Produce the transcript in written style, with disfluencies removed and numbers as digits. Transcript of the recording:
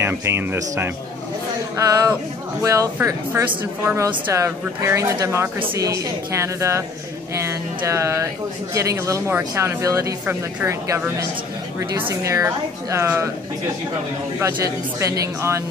Campaign this time? Well, first and foremost, repairing the democracy in Canada and getting a little more accountability from the current government, reducing their budget and spending on.